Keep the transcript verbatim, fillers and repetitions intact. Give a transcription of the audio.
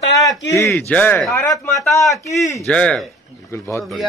की जय, भारत माता की जय। बिल्कुल, बहुत बढ़िया।